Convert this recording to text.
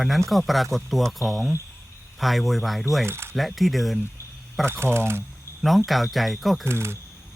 นั้นก็ปรากฏตัวของ พายโวยวายด้วย และที่เดินประคองน้องกาวใจก็คือ